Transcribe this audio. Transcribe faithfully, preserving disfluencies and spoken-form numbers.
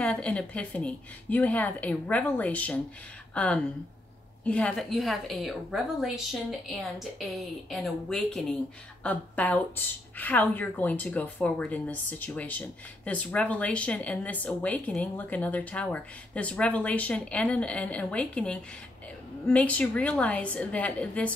Have an epiphany. You have a revelation. Um, you have you have a revelation and a an awakening about how you're going to go forward in this situation. This revelation and this awakening, look, another tower. This revelation and an, an awakening makes you realize that this